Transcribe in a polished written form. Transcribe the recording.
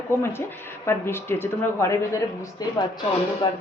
কমেছে, বাট বৃষ্টি হচ্ছে। তোমরা ঘরের ভেতরে বুঝতেই পারছো অন্ধকার।